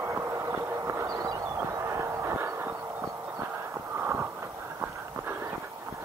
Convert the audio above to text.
(no speech)